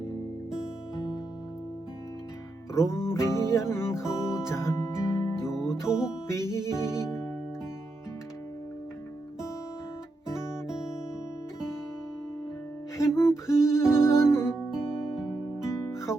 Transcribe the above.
โรงเรียนเขาจัด อยู่ทุกปี เห็นเพื่อน เขา